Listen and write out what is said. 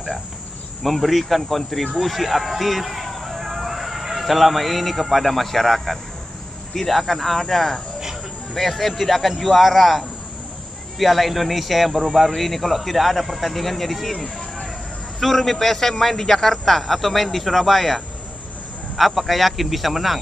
Memberikan kontribusi aktif selama ini kepada masyarakat. Tidak akan ada, PSM tidak akan juara Piala Indonesia yang baru-baru ini kalau tidak ada pertandingannya di sini. Suruh mi PSM main di Jakarta atau main di Surabaya. Apakah yakin bisa menang?